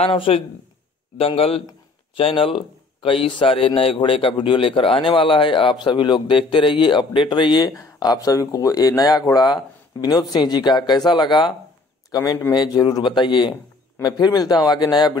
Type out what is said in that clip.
Versus दंगल channel कई सारे नए घोड़े का वीडियो लेकर आने वाला है। आप सभी लोग देखते रहिए, अपडेट रहिए। आप सभी को ये नया घोड़ा विनोद सिंह जी का कैसा लगा कमेंट में जरूर बताइए। मैं फिर मिलता हूँ आगे नया।